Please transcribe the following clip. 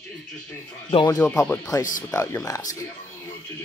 Go into a public place without your mask.